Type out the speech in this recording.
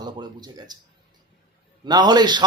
ভালো করে বুঝে গেছে। না হলে।